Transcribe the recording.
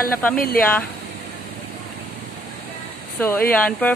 Na pamilya. So, ayan,